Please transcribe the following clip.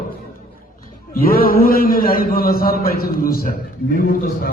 ఏ ఊరైనా 500 సార్లు పైసలు చూశాను, మీ ఊరితో.